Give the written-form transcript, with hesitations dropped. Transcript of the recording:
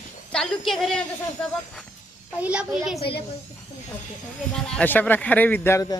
चालुक्य घराण्याचा संस्थापक? पहिला पुलकेशी. अशा प्रकारे विद्यार्थ्यांना.